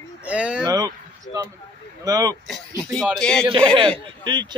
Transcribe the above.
And Nope. Nope. He can't get it. He